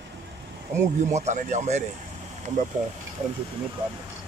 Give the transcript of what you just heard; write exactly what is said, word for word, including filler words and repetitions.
Ɔmo wie mortar no deɛ, ɔmo bɛyɛ dɛ ɔmo bɛpɔn. Ɛna mo sɛ okay, no problem.